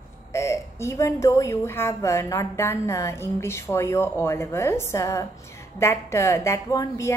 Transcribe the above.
Even though you have not done English for your O levels, that won't be